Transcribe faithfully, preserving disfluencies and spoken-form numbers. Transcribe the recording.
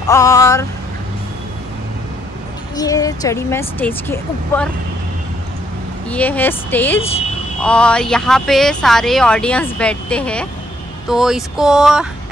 और ये चढ़ी मैं स्टेज के ऊपर, ये है स्टेज और यहाँ पे सारे ऑडियंस बैठते हैं। तो इसको।